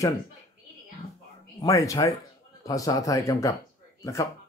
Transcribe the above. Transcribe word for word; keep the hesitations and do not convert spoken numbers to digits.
ไม่ใช้ภาษาไทยกำกับนะครับ